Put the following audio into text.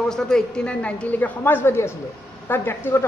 ব্যৱস্থাটো 89-90লৈকে সমাজবাদী আছিলে, তাত ব্যক্তিগত।